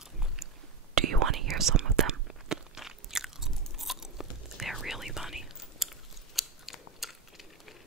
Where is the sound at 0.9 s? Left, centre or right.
Right.